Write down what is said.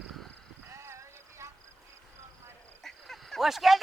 Hoş geldin.